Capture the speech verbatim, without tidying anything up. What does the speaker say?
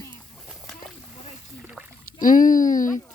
อืม